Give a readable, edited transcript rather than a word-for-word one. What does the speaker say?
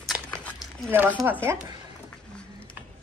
¿Le vas a vaciar?